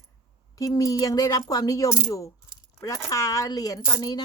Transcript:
ที่มียังได้รับความนิยมอยู่ ราคาเหรียญตอนนี้นะ